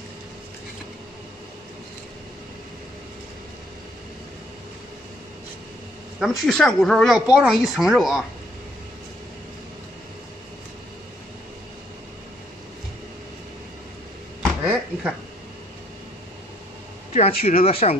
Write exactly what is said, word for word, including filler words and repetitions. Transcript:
咱们去扇骨时候要包上一层肉啊。哎，你看，这样去这个扇骨。